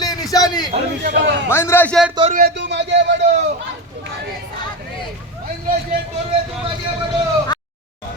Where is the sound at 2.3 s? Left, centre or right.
Right.